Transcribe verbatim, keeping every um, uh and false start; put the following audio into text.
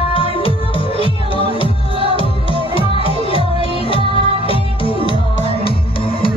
Nước yêu thương mãi lời ca tiếng đàn.